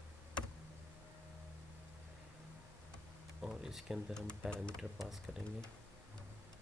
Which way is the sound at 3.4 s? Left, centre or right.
Centre.